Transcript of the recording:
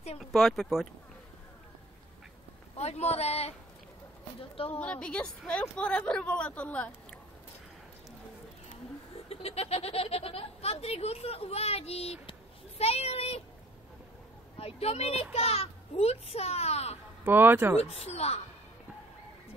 Pojď, pojď, pojď. Pojď, more. Do toho. Bude biggest fail forever, vole, tohle. Patrik Hucl uvádí faily Dominika Hucla. Pojď, ale. Hucla.